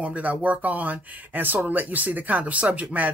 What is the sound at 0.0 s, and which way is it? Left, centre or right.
Speech, right.